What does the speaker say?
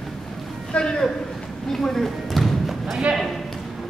左いる、右もいる。投げ。